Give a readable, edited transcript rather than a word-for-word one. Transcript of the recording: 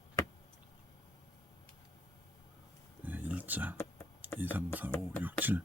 네, 일자 2, 3, 4, 5, 6, 7.